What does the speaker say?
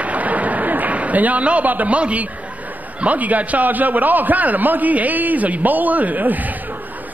And y'all know about the monkey. Monkey got charged up with all kind of the monkey, AIDS, Ebola.